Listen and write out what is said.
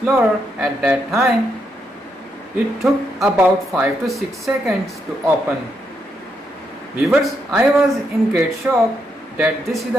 Explorer at that time, it took about 5 to 6 seconds to open. Viewers, I was in great shock that this is the